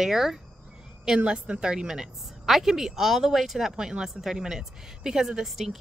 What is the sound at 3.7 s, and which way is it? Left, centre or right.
A woman's voice, centre.